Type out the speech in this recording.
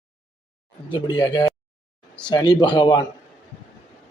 அடுத்தபடியாக சனி பகவான்.